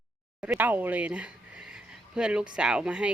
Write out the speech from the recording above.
เต้าเลยนะ เพื่อนลูกสาวมาให้